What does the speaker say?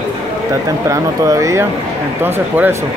Está temprano todavía, entonces por eso.